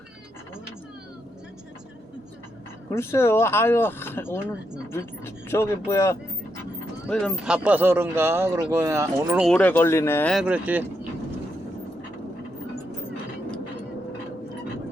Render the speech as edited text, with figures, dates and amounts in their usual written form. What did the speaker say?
글쎄요, 아유, 오늘 저기 뭐야, 왜 좀 바빠서 그런가? 그러고 오늘 오래 걸리네. 그랬지.